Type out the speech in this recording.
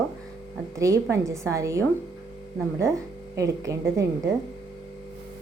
അത്രയും പഞ്ചസാരയും നമ്മൾ എടുക്കേണ്ടതുണ്ട്.